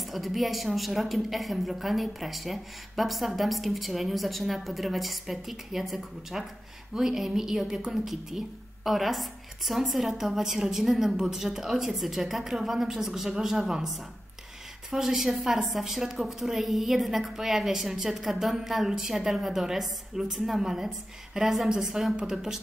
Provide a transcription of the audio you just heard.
Odbija się szerokim echem w lokalnej prasie, Babsa w damskim wcieleniu zaczyna podrywać Spetik, Jacek Łuczak, wuj Amy i opiekun Kitty oraz chcący ratować rodzinny budżet ojciec Jacka kreowany przez Grzegorza Wonsa. Tworzy się farsa, w środku której jednak pojawia się ciotka Donna Lucia Dalvadores, Lucyna Malec, razem ze swoją podopieczną.